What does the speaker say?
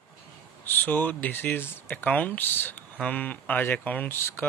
So this is accounts. हम आज accounts का।